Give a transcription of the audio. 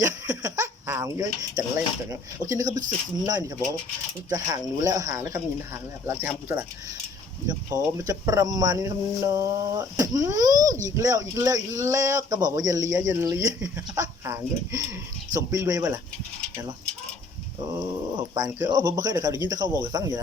หางเยอะจังไรจังโอเคนะครับรู้สึกน้อยนี่ครับผมมันจะห่างหนูแล้วห่างแล้วครับนี่ห่างแล้วหลังจากทำกูจะละ นี่ครับผมมันจะประมาณนี้นะครับเนาะ อีกแล้วอีกแล้วอีกแล้วก็บอกว่าอย่าเลียอย่าเลีย ห่างด้วย ส่งไปรวยไปล่ะเห็นปะ โอ้ปานเคยโอ้ผมไม่เคยเดี๋ยวครับได้ยินแต่เขาบอกให้ฟังอยู่นะ